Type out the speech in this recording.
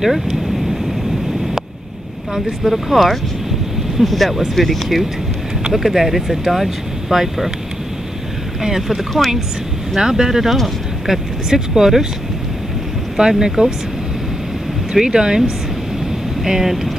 Found this little car. That was really cute. Look at that, it's a Dodge Viper. And for the coins, not bad at all. Got 6 quarters, 5 nickels, 3 dimes, and